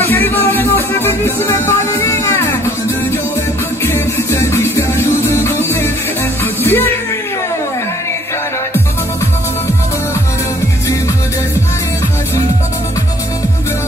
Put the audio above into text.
Arrivano le nostre bellissime ballerine! Yeah!